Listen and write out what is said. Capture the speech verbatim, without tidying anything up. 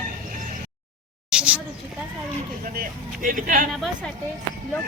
नाव रुचिता साळुंके. अण्णाभाऊ साठे लोक.